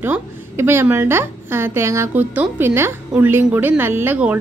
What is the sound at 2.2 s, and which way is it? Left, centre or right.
A woman's voice, right.